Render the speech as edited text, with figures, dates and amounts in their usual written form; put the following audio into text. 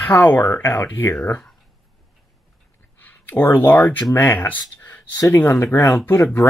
Tower out here, or a large mast sitting on the ground, put a